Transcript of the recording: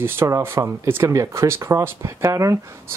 You start off from, it's going to be a crisscross pattern.